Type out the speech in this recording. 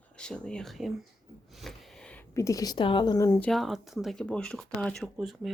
Işığını yakayım. Bir dikiş daha alınınca altındaki boşluk daha çok gözükmeye.